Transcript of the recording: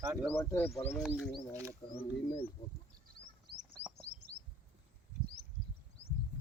ఏమంటే బలమైంది నాన్న.